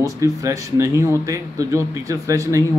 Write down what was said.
Mostly fresh नहीं होते। तो जो टीचर फ्रेश नहीं